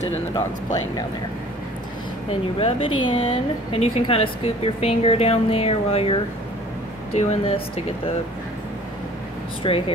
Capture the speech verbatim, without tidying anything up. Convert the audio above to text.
And the dog's playing down there. And you rub it in, and you can kind of scoop your finger down there while you're doing this to get the stray hair.